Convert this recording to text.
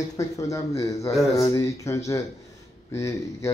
Etmek önemli. Zaten Evet. hani ilk önce bir